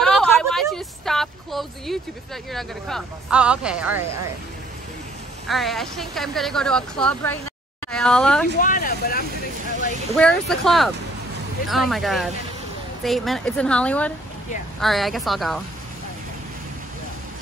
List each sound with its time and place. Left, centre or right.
0.0 s a sound: centre
2.5 s speech: centre
5.5 s speech: centre
8.5 s speech: left
10.1 s speech: centre